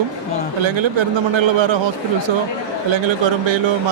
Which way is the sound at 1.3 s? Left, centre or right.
Right.